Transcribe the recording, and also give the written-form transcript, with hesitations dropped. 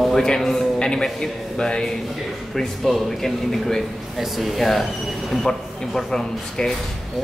We can animate it by principle. We can integrate. I see. Yeah, import from Sketch.